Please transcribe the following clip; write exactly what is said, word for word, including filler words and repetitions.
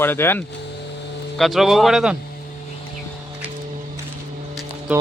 પડે તો હે ને, કચરો બહુ પડે તો ને. તો.